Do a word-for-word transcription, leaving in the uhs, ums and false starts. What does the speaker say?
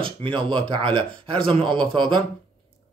Minallah Teala. Hər zaman Allah Teala'dan.